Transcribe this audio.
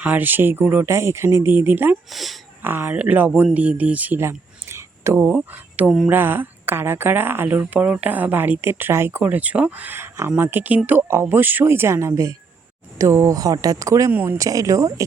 আর সেই গুঁড়োটা এখানে দিয়ে দিলাম আর লবণ দিয়ে দিয়েছিলাম। তো তোমরা কারা কারা আলুর পরোটা বাড়িতে ট্রাই করেছো আমাকে কিন্তু অবশ্যই জানাবে। তো হঠাৎ করে মন চাইলো।